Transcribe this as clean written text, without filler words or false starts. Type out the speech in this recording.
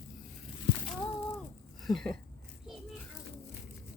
โอ้ พี่ไม่เอา